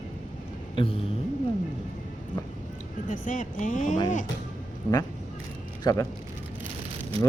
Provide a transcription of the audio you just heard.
เป็นตาแซ่บแท้ เข้าไปนะ แซ่บนะ